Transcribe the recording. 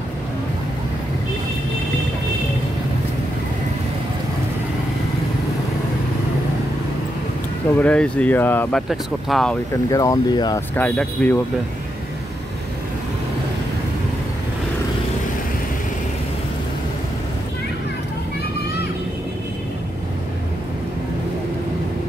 So over there is the Bitexco Tower. You can get on the sky deck view up there.